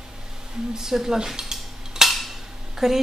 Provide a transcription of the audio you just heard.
Светло-коричневый.